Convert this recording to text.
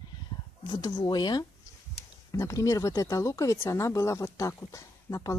Вдвое. Например, вот эта луковица, она была вот так вот наполовину.